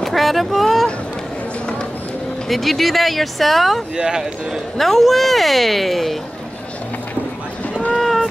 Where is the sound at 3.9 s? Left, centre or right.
Centre.